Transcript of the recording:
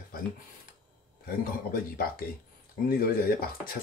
粉，頭先講噏得200幾，咁呢度咧就係170。